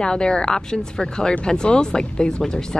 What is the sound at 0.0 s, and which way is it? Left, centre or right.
Speech, left.